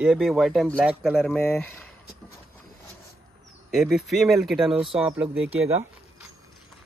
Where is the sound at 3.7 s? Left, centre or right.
Centre.